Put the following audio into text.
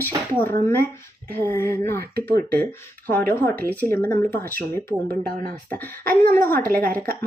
പക്ഷെ പുറമെ നാട്ടിൽ പോയിട്ട് ഓരോ ഹോട്ടലിൽ ചെല്ലുമ്പോൾ നമ്മൾ വാഷ്റൂമിൽ പോകുമ്പോൾ ഉണ്ടാവുന്ന അവസ്ഥ, അതിന് നമ്മൾ ഹോട്ടലുകാരൊക്കെ.